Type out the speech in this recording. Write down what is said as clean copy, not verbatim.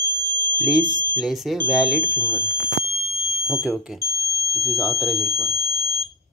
Please place a valid finger. Okay, this is authorized card.